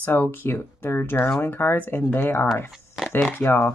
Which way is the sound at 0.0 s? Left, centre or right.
Left.